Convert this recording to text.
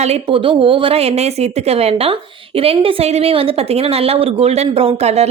போதும், ஓவராக எண்ணெயை சேர்த்துக்க வேண்டாம். ரெண்டு சைடுமே வந்து பார்த்திங்கன்னா நல்லா ஒரு golden brown colour.